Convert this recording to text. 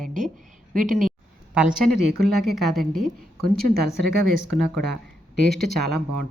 వీటిని పల్చని రేకుల్లాగే కాదండి, కొంచెం దలసరిగా వేసుకున్నా కూడా టేస్ట్ చాలా బాగుంటుంది.